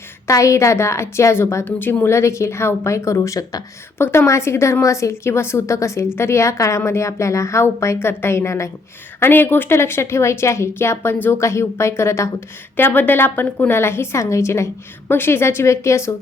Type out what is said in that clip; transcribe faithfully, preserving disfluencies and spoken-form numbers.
ताई, दादा, आजी, आजोबा, तुमची मुलं देखील हा उपाय करू शकता. फक्त मासिक धर्म असेल किंवा सूतक असेल तर या काळामध्ये आपल्याला हा उपाय करता येणार नाही. आणि एक गोष्ट लक्षात ठेवायची आहे की आपण जो काही उपाय करत आहोत त्याबद्दल आपण कुणालाही सांगायचे नाही. मग शेजारची व्यक्ती असो.